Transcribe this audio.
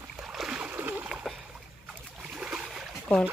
ก่อน